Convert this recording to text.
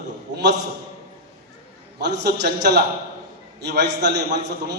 ಹುಮ್ಮಸ್ಸು, ಮನಸ್ಸು ಚಂಚಲ. ಈ ವಯಸ್ಸಿನಲ್ಲಿ ಮನಸ್ಸು ತುಂಬ.